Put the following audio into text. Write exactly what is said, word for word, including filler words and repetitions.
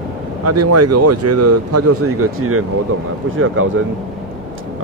那另外一个，我也觉得它就是一个纪念活动啊，不需要搞成。